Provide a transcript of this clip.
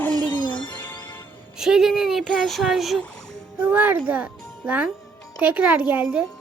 Bilmiyorum. Shelly'nin hiper şarjı var da lan. Tekrar geldi.